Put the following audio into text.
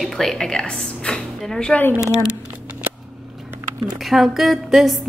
Plate, I guess. Dinner's ready, man. Look how good this